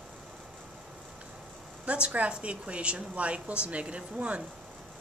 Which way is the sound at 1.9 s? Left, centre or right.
Right.